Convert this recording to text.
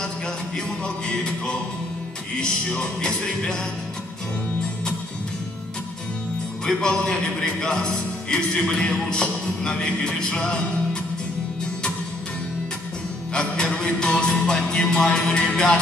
И многие кто еще из ребят выполняли приказ и в земле уж навеки лежат. Так первый тост поднимаю, ребят.